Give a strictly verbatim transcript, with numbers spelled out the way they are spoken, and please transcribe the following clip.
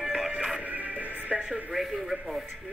Special breaking report.